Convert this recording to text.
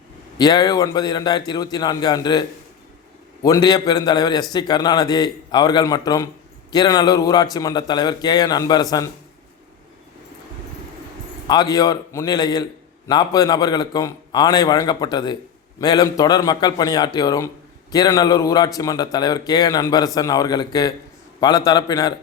7/9/2024 அன்று ஒன்றிய பெருந்தலைவர் எஸ்.டி. கருணாநிதி அவர்கள் மற்றும் கீரநல்லூர் ஊராட்சி மன்ற தலைவர் KN Anbarasan ஆகியோர் முன்னிலையில் 40 நபர்களுக்கும் ஆணை வழங்கப்பட்டது. மேலும் தொடர் மக்கள் பணியாற்றி வரும் கீரநல்லூர் ஊராட்சி மன்ற தலைவர் KN Anbarasan அவர்களுக்கு பல தரப்பினர்.